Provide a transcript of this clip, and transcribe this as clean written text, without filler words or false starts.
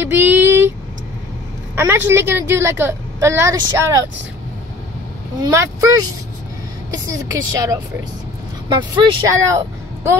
Baby. I'm actually gonna do like a lot of shout outs. My first, this is a kid shout out first. My first shout out goes